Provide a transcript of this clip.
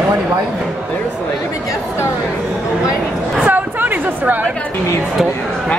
Why you? There's like. Guest star. So Tony just arrived. He needs don't.